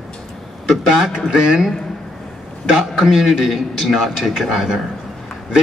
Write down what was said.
But back then, that community did not take it either.